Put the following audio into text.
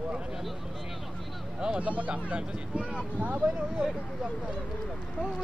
हाँ, मतलब मैं काफी टाइम से जीत।